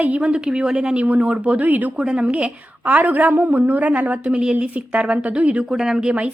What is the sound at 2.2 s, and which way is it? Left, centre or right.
A woman's voice, right.